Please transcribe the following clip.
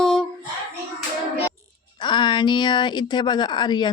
आणि इथे बघा आर्यन.